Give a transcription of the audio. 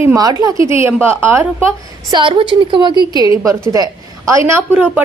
ಮಾಡಲಾಗಿದೆ ಎಂಬ ಆರೋಪ ಸಾರ್ವಜನಿಕವಾಗಿ ಕೇಳಿಬರುತ್ತಿದೆ. ಐನಾಪುರ.